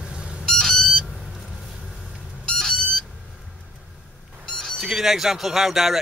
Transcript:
To give you an example of how direct